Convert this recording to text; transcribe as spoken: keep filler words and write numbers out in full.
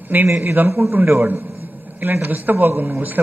నేను ఇది అనుకుంటుండేవాడిని, ఇలాంటిది వస్తే బాగున్ను, వస్తే.